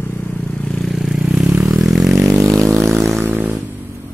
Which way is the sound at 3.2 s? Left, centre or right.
Right.